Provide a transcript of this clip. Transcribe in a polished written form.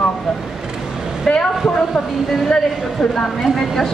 Aldı. Beyaz Toros'a bindirilerek götürülen Mehmet Yaşar.